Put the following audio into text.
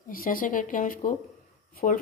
इस तरह से करके हम इसको फोल्ड।